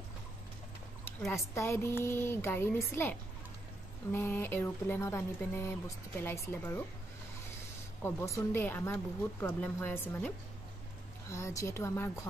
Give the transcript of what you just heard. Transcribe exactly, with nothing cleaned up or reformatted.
ৰাস্তাইদি গাড়ী নিছিলে নে এৰ'প্লেনত আনি পিনে বস্তু পেলাইছিলে বাৰু? ক'বচোন দেই, আমাৰ বহুত প্ৰব্লেম হৈ আছে মানে, যিহেতু আমাৰ ঘৰ।